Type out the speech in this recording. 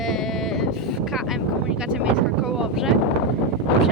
W KM Komunikacja Miejska Kołobrzeg.